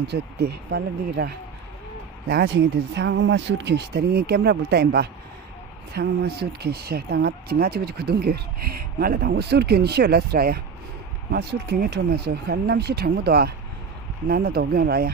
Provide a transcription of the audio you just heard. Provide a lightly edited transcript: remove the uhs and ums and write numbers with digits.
ཚོ་དེ་པ་ལ་ལི་ར། ལས་ཀ་བྱེད་མཁན་དེ་ཚོ་ཚང་མ་སུཊ་གྱོན་ཤག་ད་རིང་ངས་ཀེམ་ར་བུ་ལྟ་ཡིན་པ། ཚང་མ་སུཊ་གྱོན་ཤག་ད་ང་གཅིག་པུ་གཅིག་གོ་དུང་གྱོན། ང་ལ་དང་པོ་སུཊ་གྱོན་ཤོག་ལབ་ཟེར་ར་ཡ། ང་སུཊ་གྱོན་ངེས་འགྲོ་མ་སོང་། ག་གནམ་གཤིས་གྲང་མོ་འདུག་ཨ། ན་ན་མདོག་གྱོན་ར་ཡ།